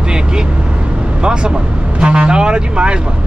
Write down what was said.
Tem aqui. Nossa, mano, da hora demais, mano.